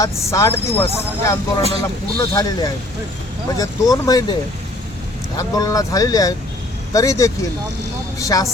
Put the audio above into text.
आज 60 दिवस या आंदोलनाला पूर्ण झालेले आहेत, म्हणजे 2 महिने आंदोलनाला झालेले आहेत, तरी देखील शासन.